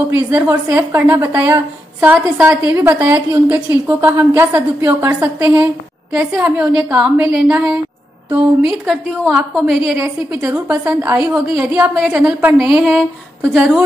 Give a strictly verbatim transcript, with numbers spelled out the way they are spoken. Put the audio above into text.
Preserve और save करना बताया, साथ ही साथ ये भी बताया कि उनके छिलकों का हम क्या सदुपयोग कर सकते हैं, कैसे हमें उन्हें काम में लेना है। तो उम्मीद करती हूँ आपको मेरी ये रेसिपी जरूर पसंद आई होगी। यदि आप मेरे चैनल पर नए हैं तो जरूर।